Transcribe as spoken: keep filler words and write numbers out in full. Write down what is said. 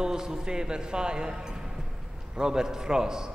Those who favor fire. Robert Frost.